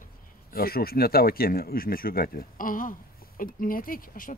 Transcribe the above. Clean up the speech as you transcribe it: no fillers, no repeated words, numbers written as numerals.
Aš už ne tavo kieme, Užmiesčio gatvę. Aha. Ne tik, aš.